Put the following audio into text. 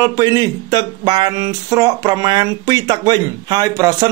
ពេលនេះទឹកបានស្រកប្រមាណ2ទឹកវិញហើយប្រសិន។